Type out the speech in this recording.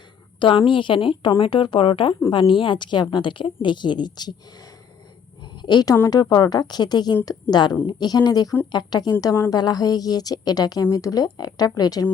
তো আমি এখানে টমেটোর পরোটা বানিয়ে আজকে আপনাদেরকে দেখিয়ে দিচ্ছি। এই টমেটোর পরোটা খেতে কিন্তু দারুণ। এখানে দেখুন একটা কিন্তু আমার বেলা হয়ে গিয়েছে, এটাকে আমি তুলে একটা প্লেটের।